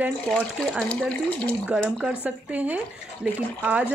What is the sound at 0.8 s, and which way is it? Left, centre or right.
Speech, centre.